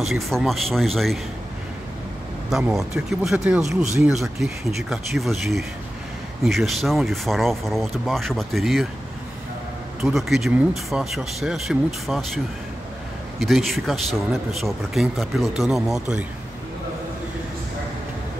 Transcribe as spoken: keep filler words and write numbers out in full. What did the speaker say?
As informações aí da moto. E aqui você tem as luzinhas aqui indicativas de injeção, de farol, farol alto e baixo, bateria. Tudo aqui de muito fácil acesso e muito fácil identificação, né, pessoal? Para quem tá pilotando a moto aí.